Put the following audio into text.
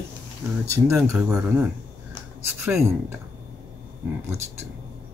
진단 결과로는 sprain입니다. 어쨌든.